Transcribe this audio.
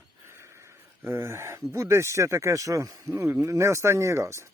Буде ще таке, що, ну, не останній раз.